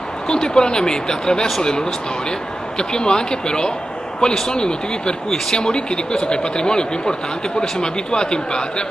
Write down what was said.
Contemporaneamente, attraverso le loro storie, capiamo anche però quali sono i motivi per cui siamo ricchi di questo che è il patrimonio più importante, eppure siamo abituati in patria.